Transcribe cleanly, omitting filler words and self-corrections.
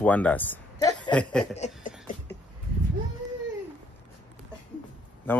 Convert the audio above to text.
Wonders. Na